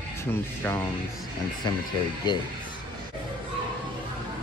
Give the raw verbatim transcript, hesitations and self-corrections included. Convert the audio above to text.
Tombstones and cemetery gates.